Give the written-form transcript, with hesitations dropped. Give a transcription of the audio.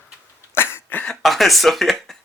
Ale sobie.